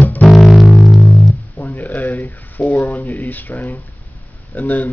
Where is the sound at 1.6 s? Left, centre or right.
Left.